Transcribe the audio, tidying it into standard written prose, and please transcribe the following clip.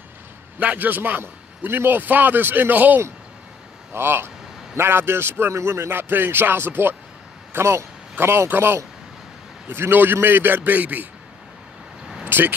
Not just mama. We need more fathers in the home. Not out there sperming women, not paying child support. Come on, come on, come on. If you know you made that baby, take